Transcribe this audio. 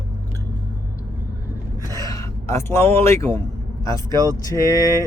আসসালামু আলাইকুম। আজকে হচ্ছে